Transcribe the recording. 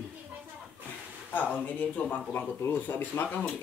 Ah, Om Edi cuma bangko-bangko terus. Habis makan mo.